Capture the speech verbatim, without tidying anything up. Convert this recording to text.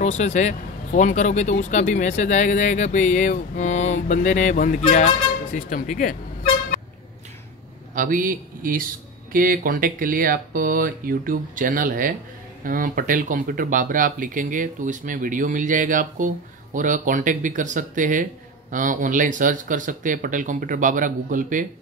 Process है। Phone करोगे तो उसका भी मैसेज आएगा जाएगा भाई ये बंदे ने बंद किया सिस्टम, ठीक है। अभी इसके कांटेक्ट के लिए आप यूट्यूब चैनल है पटेल कंप्यूटर बाबरा, आप लिखेंगे तो इसमें वीडियो मिल जाएगा आपको, और कांटेक्ट भी कर सकते हैं, ऑनलाइन सर्च कर सकते हैं पटेल कंप्यूटर बाबरा गूगल पे।